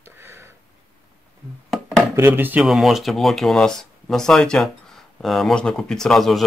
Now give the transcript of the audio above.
Приобрести вы можете блоки у нас на сайте. Можно купить сразу же.